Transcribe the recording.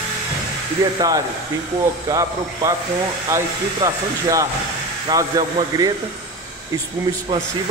E detalhe, tem que colocar, preocupar com a infiltração de ar. Caso de alguma greta, espuma expansiva.